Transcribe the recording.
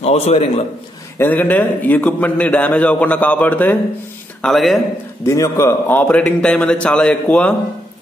House వైరింగ్లో. ఎందుకంటే ఎక్విప్మెంట్ని damage అవ్వకుండా కాపాడుతాయి. అలాగే దీని యొక్క ఆపరేటింగ్ టైం అనేది చాలా ఎక్కువ.